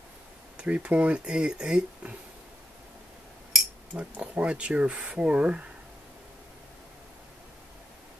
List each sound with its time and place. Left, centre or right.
0.6 s speech: centre
3.9 s speech: centre